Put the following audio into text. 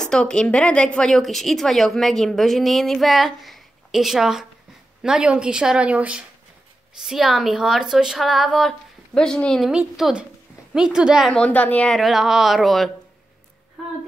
Sziasztok, én Benedek vagyok, és itt vagyok megint Bözsi nénivel, és a nagyon kis aranyos sziámi harcos halával. Bözsi néni, mit tud elmondani erről a halról? Hát.